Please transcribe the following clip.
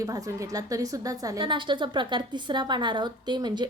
भाजून घेतला तरीसुद्धा चालेल. नाश्त्याचा प्रकार तिसरा पाहणार आहोत, ते म्हणजे.